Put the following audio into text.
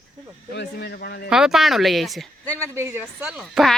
હવે પાણો લઈ આવી છે. બેસી જવા ચાલો. ભાઈ.